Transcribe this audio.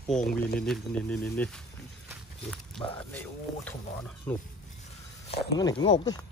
ពងវានេះនេះនេះនេះនេះបាទនេះអូធំល្អណាស់នោះនេះងោកទេ។